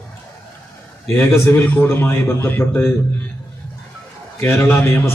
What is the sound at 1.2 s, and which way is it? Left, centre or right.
A man's voice, left.